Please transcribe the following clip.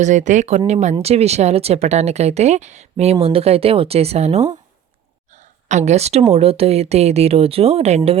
రోజైతే కొన్ని మంచి విషయాలు చెప్పడానికైతే మీ ముందుకైతే వచ్చేసాను. ఆగస్టు 3వ తేదీ రోజు రెండు.